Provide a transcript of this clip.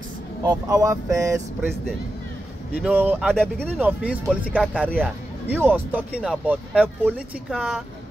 Of our first president. You know, at the beginning of his political career, he was talking about a political